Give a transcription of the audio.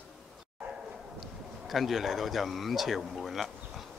跟住嚟到就午朝門啦。